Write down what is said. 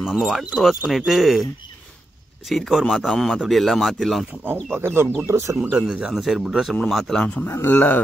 நம்ம water wash பண்ணிவிட்டு seat cover மாற்றாமல் மற்றபடி எல்லாம் மாற்றிடலாம்னு சொன்னோம். பக்கத்தில் ஒரு புட்ரஸர் மட்டும் இருந்துச்சு. அந்த சைடு புட்ரஸர் மட்டும் மாற்றலாம்னு சொன்னால் நல்லா.